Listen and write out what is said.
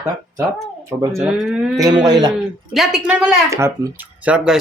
Sarap, sarap. Sobrang sarap. Tingnan mo kay Ila. La, tikman mo la. Sarap. Sarap, guys.